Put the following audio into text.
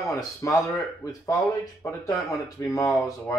I want to smother it with foliage, but I don't want it to be miles away.